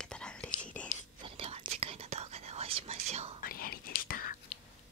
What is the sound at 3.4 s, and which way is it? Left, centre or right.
Whispering, left.